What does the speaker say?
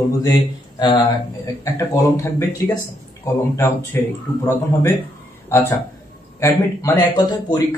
বলবো যে একটা কলম থাকবে, ঠিক আছে? কলমটা হচ্ছে একটু পুরাতন হবে। আচ্ছা, অ্যাডমিট মানে এক কথায় পরীক্ষা।